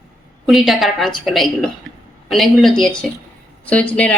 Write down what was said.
20 টাকার কাঁচকলা এগুলো অনেকগুলো দিয়েছে। সজনে।